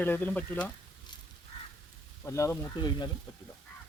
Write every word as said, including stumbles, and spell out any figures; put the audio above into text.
ഇളയതിലും പറ്റില്ല, വല്ലാതെ മൂത്ത് കഴിഞ്ഞാലും പറ്റില്ല.